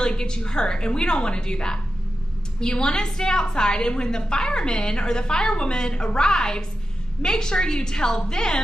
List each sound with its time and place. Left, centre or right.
0.0 s a woman's voice: centre